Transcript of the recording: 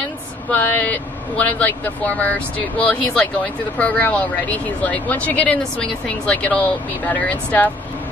But one of like the former student, well, he's like going through the program already. He's like, once you get in the swing of things, like it'll be better and stuff.